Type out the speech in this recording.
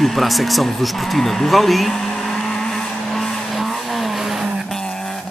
Para a secção vespertina do Rally.